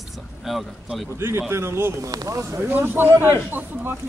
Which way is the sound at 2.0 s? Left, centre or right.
Right.